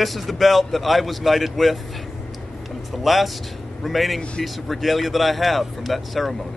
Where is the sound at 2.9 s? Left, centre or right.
Centre.